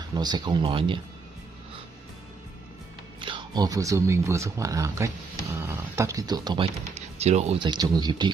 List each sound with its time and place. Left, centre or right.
0.0 s speech: centre
3.2 s speech: centre